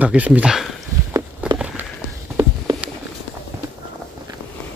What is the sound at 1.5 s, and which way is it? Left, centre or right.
Walk, centre.